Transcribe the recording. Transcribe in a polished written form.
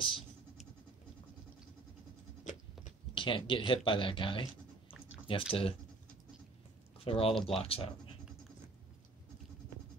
You can't get hit by that guy. You have to clear all the blocks out.